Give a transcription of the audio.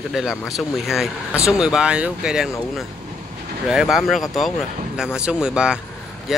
Đây là mã số 12. Mã số 13 cây đang nụ nè, rễ bám rất là tốt rồi, là mã số 13. Giá.